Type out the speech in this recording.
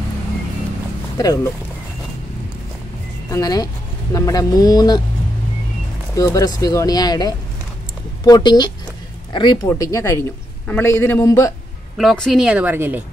ഇത്രയേ ഉള്ളൂ. അങ്ങനെ നമ്മുടെ 3 ട്യൂബറസ് ബിഗോണിയയുടെ പോട്ടിങ് റീപോട്ടിങ് കഴിഞ്ഞു. നമ്മൾ ഇതിനു മുമ്പ് ഗ്ലോക്സീനിയ എന്ന് പറഞ്ഞില്ലേ,